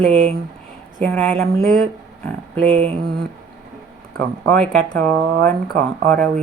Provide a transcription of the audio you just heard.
ลงเชียงรายลำลึกเพลง ของอ้อยกระท้อนของอรวี